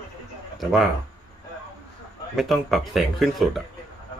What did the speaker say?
แต่ว่า ไม่ต้องปรับแสงขึ้นสุดอ่ะ